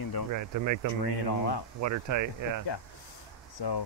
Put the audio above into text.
Don't right, to make them drain it all out. Watertight, yeah. Yeah. So.